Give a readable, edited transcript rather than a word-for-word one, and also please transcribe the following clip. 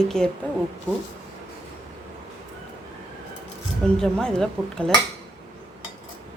ஏற்ப உப்பு, கொஞ்சமாக இதில் ஃபுட் கலர்.